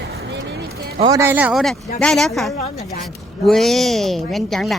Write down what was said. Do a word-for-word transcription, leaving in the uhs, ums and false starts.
นี่นี่นี่แก โอ้ได้แล้วโอ้ได้ได้แล้วค่ะ ร้อนๆหน่อยยาย เว้ยเป็นจังล่ะ.